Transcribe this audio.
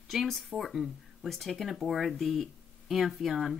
James Forten was taken aboard the Amphion